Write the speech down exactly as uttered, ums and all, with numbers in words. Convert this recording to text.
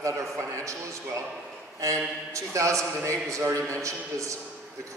That are financial as well. And two thousand eight was already mentioned as the